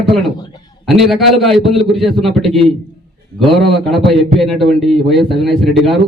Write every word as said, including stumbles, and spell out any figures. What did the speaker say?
అన్ని రకాలుగా ఇబ్బందులు గురి చేస్తున్నప్పటికీ గౌరవ కడప ఎంపీ అయినటువంటి వైఎస్ అవినాష్ రెడ్డి గారు.